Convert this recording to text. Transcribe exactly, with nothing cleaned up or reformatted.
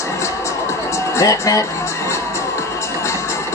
Knack, knack.